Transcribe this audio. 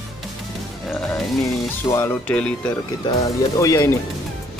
Nah, ini Swallow Deliter, kita lihat. Oh ya, ini.